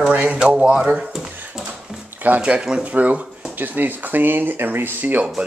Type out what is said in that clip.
Rain, no water. Contract went through. Just needs cleaned and resealed, but